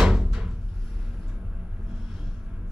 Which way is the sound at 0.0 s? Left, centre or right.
Centre.